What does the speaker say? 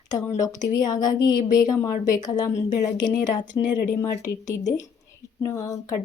ತಗೊಂಡೋಗ್ತೀವಿ. ಹಾಗಾಗಿ ಬೇಗ ಮಾಡಬೇಕಲ್ಲ, ಬೆಳಗ್ಗೆನೇ ರಾತ್ರಿಯೇ ರೆಡಿ ಮಾಡಿಟ್ಟಿದ್ದೆ. ಹಿಟ್ಟನ್ನು.